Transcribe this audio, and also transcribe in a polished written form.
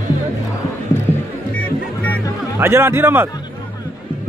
Acï raan tït amath.